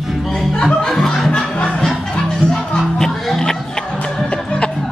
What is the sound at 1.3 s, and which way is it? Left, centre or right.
Music, centre.